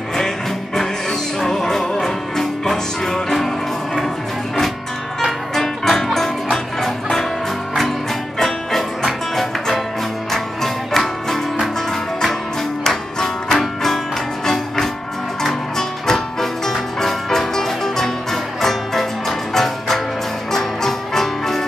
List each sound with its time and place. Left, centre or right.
1.4 s music: centre
5.5 s music: centre
8.4 s music: centre
12.8 s music: centre
16.1 s music: centre